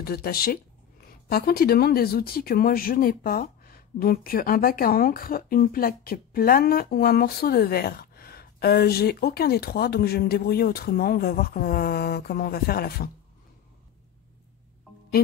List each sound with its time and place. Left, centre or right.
0.0 s speech: left